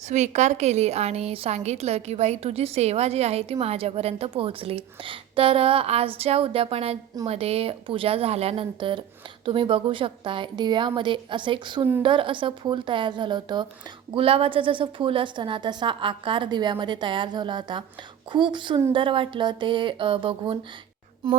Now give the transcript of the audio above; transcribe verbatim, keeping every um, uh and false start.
स्वीकार केली आणि सांगितलं की बाई, तुझी सेवा जी आहे ती माझ्यापर्यंत पोहोचली. तर आजच्या उद्यापनामध्ये पूजा झाल्यानंतर तुम्ही बघू शकताय, दिव्यामध्ये असं एक सुंदर असं फूल तयार झालं होतं. गुलाबाचं जसं फूल असतं ना, तसा आकार दिव्यामध्ये तयार झाला होता. खूप सुंदर वाटलं ते बघून.